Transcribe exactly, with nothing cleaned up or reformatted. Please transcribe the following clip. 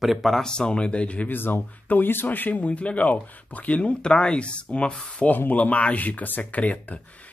Preparação, na ideia de revisão. Então isso eu achei muito legal, porque ele não traz uma fórmula mágica secreta.